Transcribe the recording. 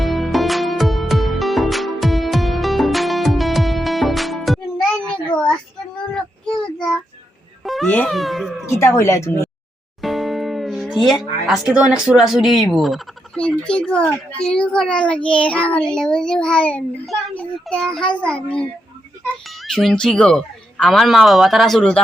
শুনরায়নি গো, আজকে নু লক্ষ্মী পূজা। ইয়ে, কিতা কইলায় তুমি? ইয়ে, আজকে তো অনেক চুরাচুরি অইবো। শুনছি গো, চুরি করা লাগে, হলে বুঝি ভালো না। ইটা হাছা নি? শুনছি গো, আমার মা বাবা তারা চুর।